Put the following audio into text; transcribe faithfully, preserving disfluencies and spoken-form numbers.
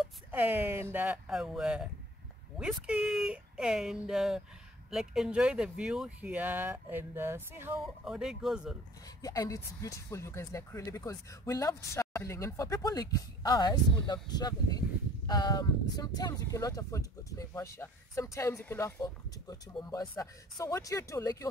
And uh, our whiskey and uh, like enjoy the view here and uh, see how our day goes on. Yeah, and it's beautiful, you guys, like really, because we love traveling, and for people like us who love traveling, um, sometimes you cannot afford to go to Naivasha, sometimes you cannot afford to go to Mombasa. So what do you do? Like you